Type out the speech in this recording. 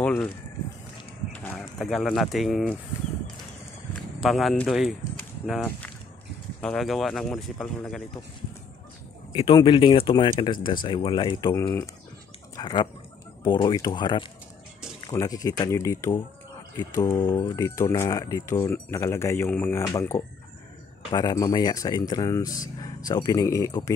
Hall. Tagalan nating pangandoy na makagawa ng municipal hall na ganito. Itong building na ito, mga kadasdas, ay wala itong harap. Puro ito harap. Kung nakikita nyo dito, dito nakalagay yung mga bangko para mamaya sa entrance, sa opening.